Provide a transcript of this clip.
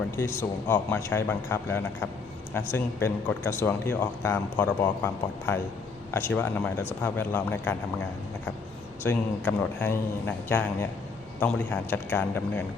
ที่สูงออกมาใช้บังคับแล้วนะครับนะซึ่งเป็นกฎกระทรวงที่ออกตามพรบความปลอดภัย อาชีวอนามัยและสภาพแวดล้อมในการทำงานนะครับ ซึ่งกำหนดให้นายจ้างเนี่ยต้องบริหารจัดการดำเนิน